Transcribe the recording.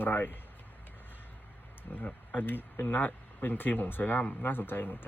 ไร นะครับ อันนี้เป็นครีมของเซรั่มน่าสนใจเหมือนกัน